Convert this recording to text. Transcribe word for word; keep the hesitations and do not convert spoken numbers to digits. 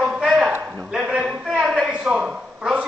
Frontera. Le pregunté al revisor.